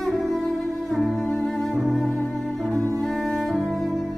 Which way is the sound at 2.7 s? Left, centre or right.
Right.